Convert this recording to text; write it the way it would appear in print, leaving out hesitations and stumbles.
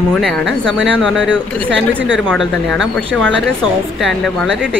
സമൂനയാണ്. സമൂന എന്ന് പറഞ്ഞ ഒരു സാൻഡ്വിച്ചിന്റെ ഒരു മോഡൽ തന്നെയാണ്, പക്ഷേ വളരെ സോഫ്റ്റ് ആൻഡ് വളരെ